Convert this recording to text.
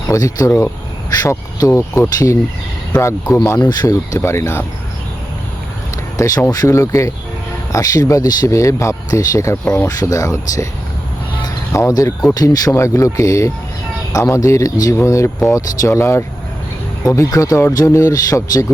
অধিকতর শক্ত, কঠিন, প্রাজ্ঞ মানুষ হয়ে উঠতে পারি না। তাই সমস্যাগুলোকে আশীর্বাদ হিসেবে ভাবতে শেখার পরামর্শ দেওয়া হচ্ছে। আমাদের কঠিন সময়গুলোকে আমাদের জীবনের পথ চলার অভিজ্ঞতা অর্জনের সবচেয়ে